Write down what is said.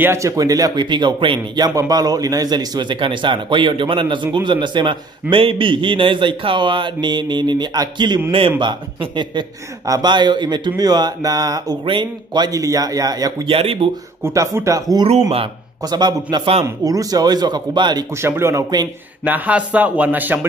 Iache kuendelea kuipiga Ukraine, jambo ambalo linaweza lisiwezekane sana. Kwa hiyo ndio maana ninazungumza, ninasema maybe hii inaweza ikawa ni akili mnemba ambayo imetumiwa na Ukraine kwa ajili ya kujaribu kutafuta huruma, kwa sababu tunafahamu Urusi hawawezi wakakubali kushambuliwa na Ukraine, na hasa wanashambuliwa.